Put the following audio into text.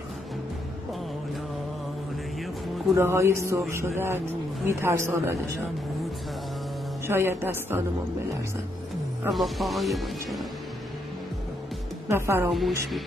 گونه‌های سرخ شده‌ات می‌ترساندشان. شاید دستانمان بلرزند، اما پاهایمان چرا؟ نه فراموش.